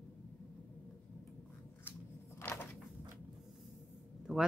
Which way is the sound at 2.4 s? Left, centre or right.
Left.